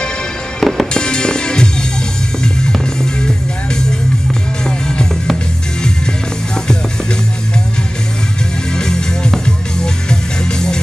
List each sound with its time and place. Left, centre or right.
0.6 s fireworks: centre
0.9 s music: centre
4.6 s music: centre
8.7 s music: centre